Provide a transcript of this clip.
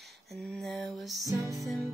And there was something.